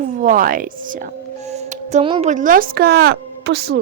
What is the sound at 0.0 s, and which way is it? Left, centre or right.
Speech, right.